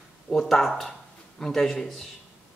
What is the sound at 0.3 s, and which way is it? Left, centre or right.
A man's voice, centre.